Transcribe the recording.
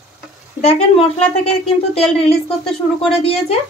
দেখেন মশলা থেকে কিন্তু তেল রিলিজ করতে শুরু করে দিয়েছে।